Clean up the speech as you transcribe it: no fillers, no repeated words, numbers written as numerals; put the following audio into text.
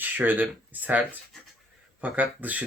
Şöyle sert fakat dışı.